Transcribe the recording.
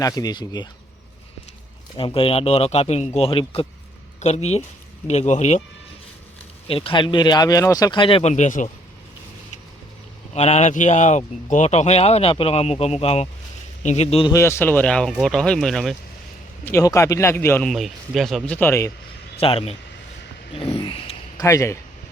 નાખી દઈશું કે એમ કરીને આ દોરો કાપીને ગોહરી કરી દઈએ, બે ગોહરીઓ. એ ખાઈને બે આવે, એનો અસર ખાઈ જાય પણ ભેંસો. અને આનાથી આ ગોટો હોય આવે ને પેલો અમુક અમુક આમાં એનાથી દૂધ હોય અસલ વરે. આવો ગોટો હોય મહિનામાં એવો કાપી નાખી દેવાનું, મય ભેંસો જતો રહે, ચાર મય ખાઈ જાય.